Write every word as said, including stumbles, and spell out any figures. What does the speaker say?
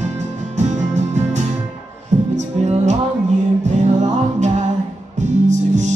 It's been a long year, been a long night. Took a